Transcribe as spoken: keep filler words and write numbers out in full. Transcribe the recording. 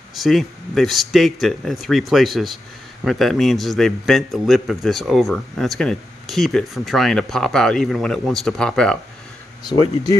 See, they've staked it at three places. What that means is they've bent the lip of this over. That's gonna keep it from trying to pop out even when it wants to pop out. So what you do